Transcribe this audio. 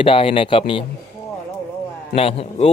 ดายนะครับนี่ นะโอ้